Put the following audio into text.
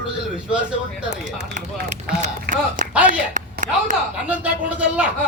ಬಿಡುದಿಲ್ಲ, ವಿಶ್ವಾಸ ಉಂಟು ನನಗೆ. ಅಲ್ವಾ? ಹಾಗೆ. ಯಾವ್ದಾ? ನನ್ನನ್ನು ತಗೊಂಡದಲ್ಲ.